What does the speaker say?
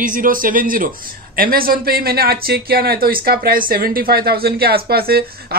3070। Amazon पे ही मैंने आज चेक किया ना, तो इसका प्राइस 75,000 के आसपास है।